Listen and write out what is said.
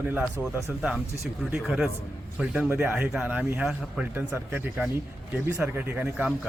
असं होत असेल तर आमची सिक्युरिटी खरंच फलटणमध्ये आहे का? आणि आम्ही ह्या फलटणसारख्या ठिकाणी, केबीसारख्या ठिकाणी काम